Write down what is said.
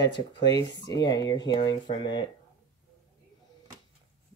That took place, yeah, you're healing from it.